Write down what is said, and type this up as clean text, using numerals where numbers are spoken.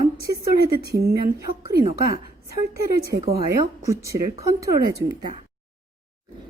칫솔 헤드 뒷면 혀 클리너가 설태를 제거하여 구취를 컨트롤해줍니다.